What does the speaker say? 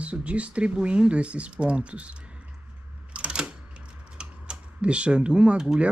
Distribuindo esses pontos, deixando uma agulha.